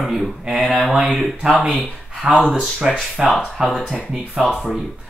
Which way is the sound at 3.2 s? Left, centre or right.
Centre.